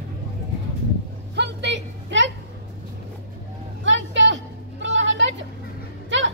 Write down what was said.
Henti, gerak. Langkah perlahan maju. Jalan.